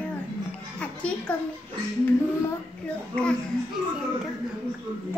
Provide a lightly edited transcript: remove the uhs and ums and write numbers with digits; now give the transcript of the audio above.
Aquí con mi primo Lucas haciendo.